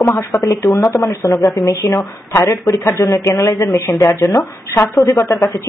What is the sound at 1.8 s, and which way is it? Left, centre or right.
Speech, left.